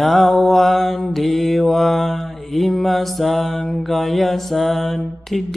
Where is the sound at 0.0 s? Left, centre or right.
Centre.